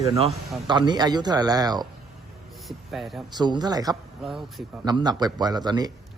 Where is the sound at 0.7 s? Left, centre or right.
Centre.